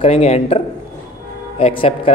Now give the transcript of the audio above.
करेंगे enter, accept.